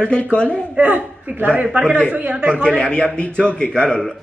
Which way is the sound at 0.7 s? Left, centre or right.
Right.